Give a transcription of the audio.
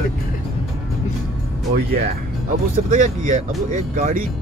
ओ ये अब उससे पता क्या किया है, अब वो एक गाड़ी।